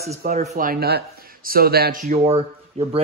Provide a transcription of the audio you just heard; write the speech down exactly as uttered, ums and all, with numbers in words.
This butterfly nut so that your, your brake